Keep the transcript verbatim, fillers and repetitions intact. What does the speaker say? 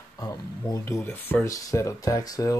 Um, we'll do the first set of tax sale.